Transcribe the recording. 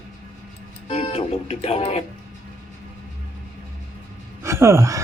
இன்ட்ரோல விட்டுட்டானே.